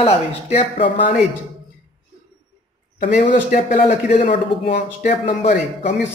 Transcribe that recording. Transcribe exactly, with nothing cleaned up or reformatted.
આવે સ્ટેપ પ્રમાણે જ. તમે એવું તો સ્ટેપ પહેલાં લખી દેજો નોટબુકમાં. સ્ટેપ નંબર એક, કમિશન.